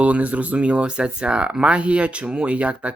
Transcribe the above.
Було незрозуміло вся ця магія, чому і як так.